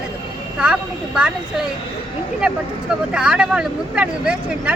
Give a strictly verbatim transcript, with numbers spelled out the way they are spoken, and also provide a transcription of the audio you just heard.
తాగుడికి బానిసలై ఇంటినే పట్టించుకోకపోతే ఆడవాళ్ళు ముందడుగు వేసి.